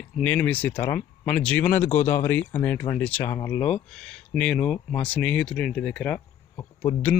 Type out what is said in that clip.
నేను మీ సీతారాం. మన జీవనది గోదావరి అనేటువంటి ఛానల్లో నేను మా స్నేహితుడి ఇంటి దగ్గర ఒక పొద్దున్న.